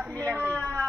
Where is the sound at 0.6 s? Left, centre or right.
Left.